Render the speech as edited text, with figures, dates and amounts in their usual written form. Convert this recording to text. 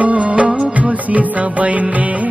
Khusi sabai me.